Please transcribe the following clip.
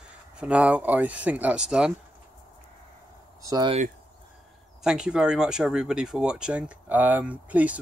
For now, I think that's done. So thank you very much everybody for watching. Please